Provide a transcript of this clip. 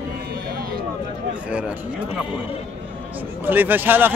خيرات. خليفة شحال؟